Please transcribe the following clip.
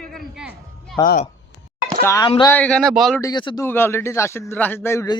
হ্যাঁ, তা আমরা এখানে বল উঠে গেছে দু অলরেডি। রাশিদ ভাই উঠে।